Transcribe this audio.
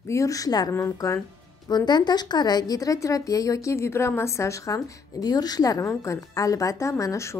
Buyurishlari mumkin. Bundan tashqari gidroterapiya yoki vibromassaj ham buyurishlari mumkin. Albatta, mana shu.